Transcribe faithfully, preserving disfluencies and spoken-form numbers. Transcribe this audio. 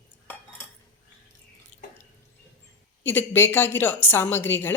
ಇದಕ್ಕೆ ಬೇಕಾಗಿರೋ ಸಾಮಗ್ರಿಗಳು.